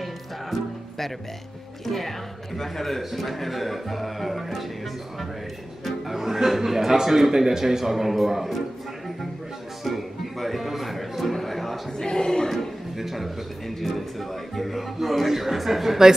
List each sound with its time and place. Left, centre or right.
0.0 s music: centre
1.9 s speech: centre
3.0 s speech: centre
5.9 s speech: centre
9.8 s music: centre
12.0 s a sound: left
12.9 s speech: centre